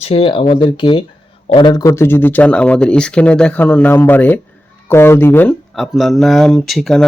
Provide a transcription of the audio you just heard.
আমাদেরকে অর্ডার করতে যদি চান, আমাদের স্ক্রিনে দেখানো নাম্বারে কল দিবেন, আপনার নাম, ঠিকানা।